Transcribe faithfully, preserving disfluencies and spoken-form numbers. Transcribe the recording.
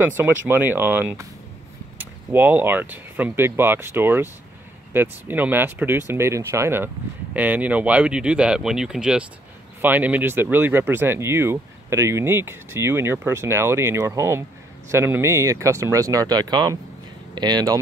Spend so much money on wall art from big box stores that's, you know, mass produced and made in China. And, you know, why would you do that when you can just find images that really represent you, that are unique to you and your personality and your home? Send them to me at custom resin art dot com and I'll